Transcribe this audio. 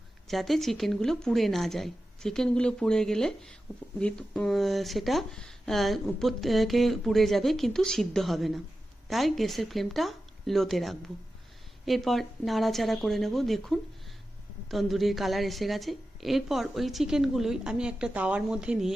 যাতে চিকেনগুলো পুড়ে না যায়। চিকেনগুলো পুড়ে গেলে সেটা উপর থেকে পুড়ে যাবে, কিন্তু সিদ্ধ হবে না। তাই গ্যাসের ফ্লেমটা লোতে রাখবো। এরপর নাড়াচাড়া করে নেব। দেখুন তন্দুরির কালার এসে গেছে। এরপর ওই চিকেনগুলোই আমি একটা তাওয়ার মধ্যে নিয়ে।